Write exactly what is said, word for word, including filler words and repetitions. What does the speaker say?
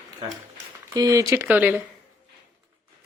काय? हे चिटकवलेलं.